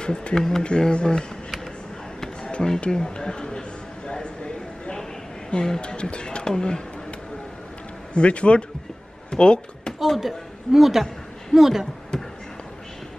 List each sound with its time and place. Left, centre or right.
0.0 s speech: left
0.4 s speech: centre
0.7 s speech: left
2.9 s speech: left
4.1 s a sound: left
5.5 s speech: left
6.4 s speech: left
8.1 s speech: left
9.3 s a sound: left
9.9 s a woman's voice: centre
12.1 s a sound: left